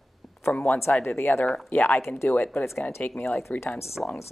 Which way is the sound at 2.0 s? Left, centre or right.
Left.